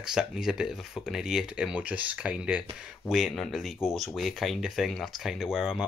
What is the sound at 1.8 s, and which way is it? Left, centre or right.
Speech, right.